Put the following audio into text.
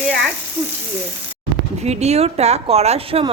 পেঁয়াজ কুচিয়ে। ভিডিওটা করার সময়।